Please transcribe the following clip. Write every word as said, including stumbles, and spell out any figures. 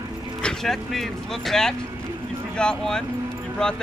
Check means look back. You forgot one. You brought that.